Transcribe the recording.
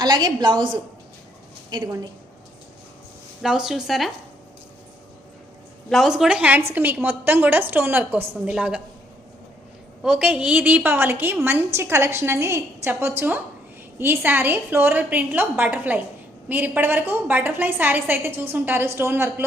అలాగే బ్లౌజు ఇదిగోండి, బ్లౌజ్ చూసారా? బ్లౌజ్ కూడా హ్యాండ్స్కి మీకు మొత్తం కూడా స్టోన్ వర్క్ వస్తుంది ఇలాగా. ఓకే, ఈ దీపావళికి మంచి కలెక్షన్ అని చెప్పొచ్చు. ఈ శారీ ఫ్లోరల్ ప్రింట్లో బటర్ఫ్లై. మీరు ఇప్పటివరకు బటర్ఫ్లై శారీస్ అయితే చూసుంటారు స్టోన్ వర్క్లో.